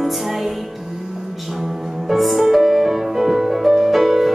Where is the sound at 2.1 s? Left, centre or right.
Centre.